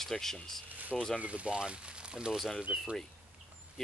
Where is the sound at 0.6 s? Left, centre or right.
Right.